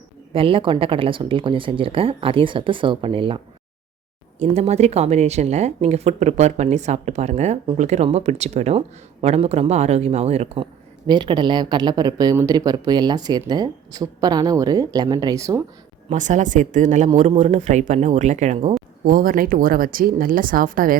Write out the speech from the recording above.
வெள்ளை கொண்ட கடலை சுண்டல் கொஞ்சம் செஞ்சுருக்கேன், அதையும் சேர்த்து சர்வ் பண்ணிடலாம். இந்த மாதிரி காம்பினேஷனில் நீங்கள் ஃபுட் ப்ரிப்பேர் பண்ணி சாப்பிட்டு பாருங்கள், உங்களுக்கு ரொம்ப பிடிச்சி போயிடும். உடம்புக்கு ரொம்ப ஆரோக்கியமாகவும் இருக்கும். வேர்க்கடலை, கடலைப்பருப்பு, முந்திரி பருப்பு எல்லாம் சேர்ந்து சூப்பரான ஒரு லெமன் ரைஸும் மசாலா சேர்த்து நல்லா மொறு மொறுன்னு ஃப்ரை பண்ண உருளைக்கிழங்கும் ஓவர் நைட் ஊற வச்சு நல்லா சாஃப்டாக.